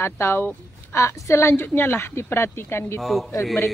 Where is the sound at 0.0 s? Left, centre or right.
Left.